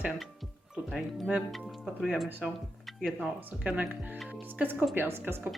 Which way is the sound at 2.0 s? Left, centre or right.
Centre.